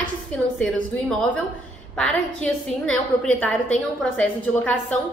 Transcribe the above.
Financeiras do imóvel, para que assim, né, o proprietário tenha um processo de locação.